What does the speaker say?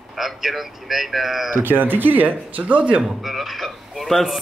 Em girantî neyne. Tu kirantî kiriye? Çi dadiye ma? Bira.